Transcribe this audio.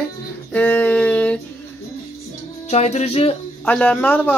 Caydırıcı alarmlar var.